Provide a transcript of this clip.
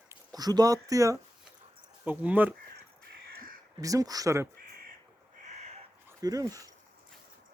Kuşu dağıttı ya. Bak bunlar bizim kuşlar hep. Bak görüyor musun?